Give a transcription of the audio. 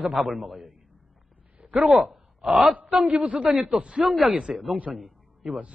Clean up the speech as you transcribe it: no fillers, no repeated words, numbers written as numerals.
밥을 먹어요. 그리고 어떤 기부스더니 또 수영장이 있어요. 농촌이. 이거.